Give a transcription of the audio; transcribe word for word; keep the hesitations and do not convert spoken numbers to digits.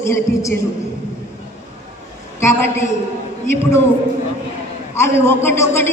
గెలిపించారు. కాబట్టి ఇప్పుడు అవి ఒక్కటొక్కటి.